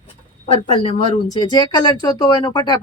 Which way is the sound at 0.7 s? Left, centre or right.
Left.